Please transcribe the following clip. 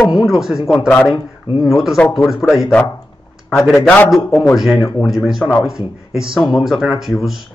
Comum de vocês encontrarem em outros autores por aí, tá? Agregado homogêneo unidimensional, enfim, esses são nomes alternativos.